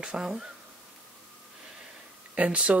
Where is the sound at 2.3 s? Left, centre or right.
Right.